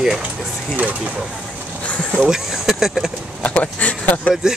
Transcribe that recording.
Here, it's here, people. But.